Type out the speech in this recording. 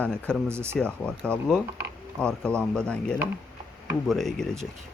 Tane kırmızı siyah var kablo. Arka lambadan gelen. Bu buraya girecek.